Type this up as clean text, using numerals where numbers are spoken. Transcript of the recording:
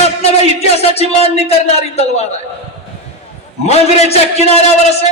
नव्हे, इतिहासाची मांडणी करणारी तलवार आहे. मांजरेच्या किनाऱ्यावर असेल.